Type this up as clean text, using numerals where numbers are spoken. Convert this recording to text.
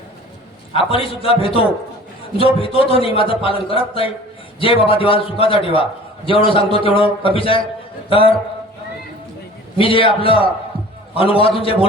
आपणही सुद्धा भेतो. जो भेतो तो नियमाचं पालन करत नाही. जय बाबा दिवाण सुखाचा ठेवा. जेवढं सांगतो तेवढं कमीच आहे. तर मी जे आपलं अनुभवातून जे बोल.